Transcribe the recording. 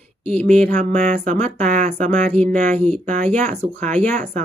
Ime dhammā samattā samādinnā hitāya sukhāya